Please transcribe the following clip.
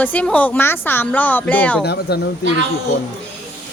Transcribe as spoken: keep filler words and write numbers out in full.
สิบหกมาสามรอบแล้ว ไปนับอาจารย์ดนตรีไปกี่คน